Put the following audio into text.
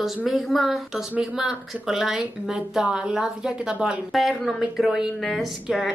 Το σμίγμα ξεκολλάει με τα λάδια και τα balm. Παίρνω μικροΐνες και